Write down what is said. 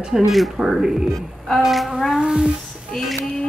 Attend your party? Around 8.